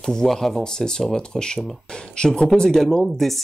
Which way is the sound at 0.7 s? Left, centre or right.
Centre.